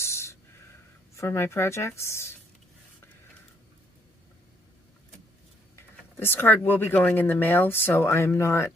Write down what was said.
for my projects. This card will be going in the mail, so I'm not